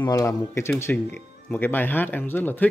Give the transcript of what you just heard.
Mà là một cái chương trình, một cái bài hát em rất là thích.